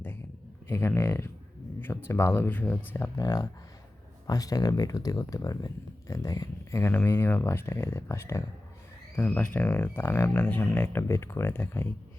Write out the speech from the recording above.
দেখেন, এখানে সবচেয়ে ভালো বিষয় হচ্ছে আপনারা 5 টাকার বেট হতে করতে পারবেন। দেখেন, এখানে মিনিমাম 5 টাকা, 5 টাকা, তো 5 টাকা। আমি আপনাদের সামনে একটা বেট করে দেখাই।